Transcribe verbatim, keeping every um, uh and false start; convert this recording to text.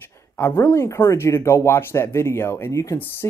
I really encourage you to go watch that video, and you can see.